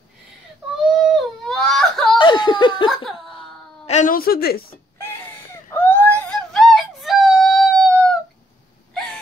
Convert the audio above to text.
Oh, wow! And also this. Oh, it's a pencil!